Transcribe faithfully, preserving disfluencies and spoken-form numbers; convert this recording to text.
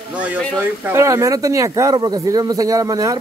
No, yo soy un Pero al menos tenía carro, porque si yo me enseñara a manejar.